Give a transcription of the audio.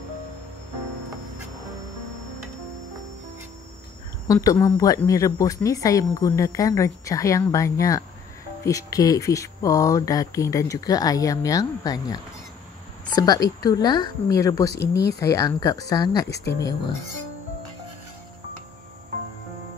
Untuk membuat mi rebus ni saya menggunakan rencah yang banyak. Fish cake, fish ball, daging dan juga ayam yang banyak. Sebab itulah mi rebus ini saya anggap sangat istimewa.